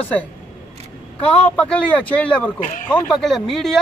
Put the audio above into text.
है। कहाँ पकड़ लिया चाइल्ड लेबर को? कौन पकड़ लिया? मीडिया।